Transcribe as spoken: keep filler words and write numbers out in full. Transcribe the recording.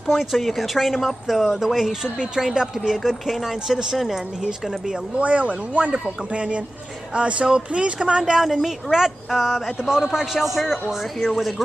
Point so you can train him up the, the way he should be trained up to be a good canine citizen, and he's gonna be a loyal and wonderful companion. Uh, so please come on down and meet Rhett uh, at the Baldwin Park Shelter, or if you're with a group.